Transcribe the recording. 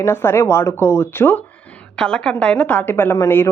అయినా సరే వాడుకోవచ్చు. కలకండ అయినా తాటి బెల్లం అయినా ఈ.